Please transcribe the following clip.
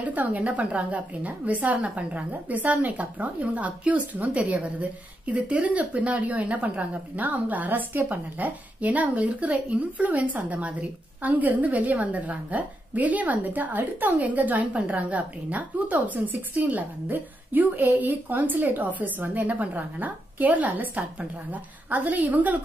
அடுத்து அவங்க என்ன பண்றாங்க அப்படின்னா விசாரணை பண்றாங்க. விசாரணைக்கு அப்புறம் இவங்க அக்யூஸ்ட்னு தெரிய வருது. இது தெரிஞ்ச பின்னாடியும் என்ன பண்றாங்க அப்படின்னா அவங்கள அரெஸ்டே பண்ணல. ஏன்னா அவங்க இருக்கிற இன்ஃபுளுன்ஸ் அந்த மாதிரி. அங்கிருந்து வெளியே வந்துடுறாங்க. வெளியே வந்துட்டு அடுத்து அவங்க எங்க ஜாயின் பண்றாங்க அப்படின்னா 2016ல வந்து UAE consulate office வந்து என்ன பண்றாங்கன்னா கேரளால ஸ்டார்ட் பண்றாங்க. அதுல இவங்களுக்கு